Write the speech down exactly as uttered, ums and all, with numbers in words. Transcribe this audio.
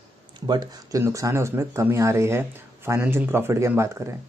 But जो नुकसान है उसमें कमी आ रही है। फाइनेंसिंग प्रॉफिट की हम बात कर रहे हैं।